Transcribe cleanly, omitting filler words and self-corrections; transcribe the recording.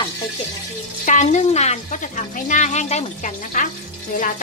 ไป7 นาที การนึ่งนานก็จะทำให้หน้าแห้งได้เหมือนกันนะคะ เวลา